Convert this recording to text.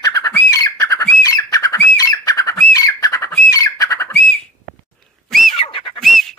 (no speech)